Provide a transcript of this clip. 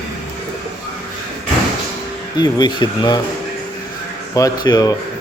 І вихід на патіо.